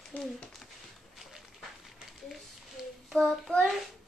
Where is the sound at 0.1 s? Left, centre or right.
Left.